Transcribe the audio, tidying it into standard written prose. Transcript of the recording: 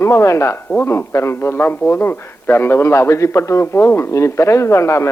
வேண்டாம், போதும், பிறந்ததெல்லாம் போதும், பிறந்தவன் அவதிப்பட்டது போதும், இனி பிறவி வேண்டாம்.